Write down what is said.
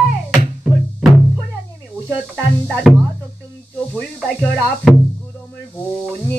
도련님이 오셨단다. 좌석 등조 불 밝혀라. 부끄러움을 보니.